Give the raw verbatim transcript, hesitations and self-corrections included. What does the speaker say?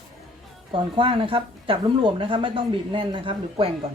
ก่อนขว้างนะครับ จับหลวมๆนะครับ ไม่ต้องบีบแน่นนะครับ หรือแกว่งก่อน